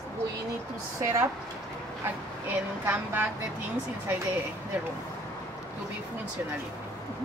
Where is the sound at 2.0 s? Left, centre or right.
Right.